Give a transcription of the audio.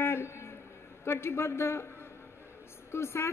कटिबद्धको साथ।